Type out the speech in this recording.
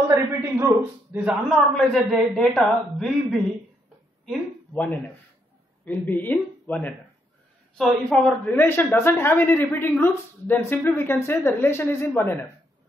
The repeating groups, this unnormalized data will be in 1NF, will be in 1NF. So if our relation doesn't have any repeating groups, then simply we can say the relation is in 1NF.